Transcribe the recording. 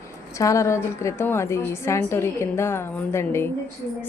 చాలా రోజుల క్రితం అది శానిటరీ కింద ఉందండి.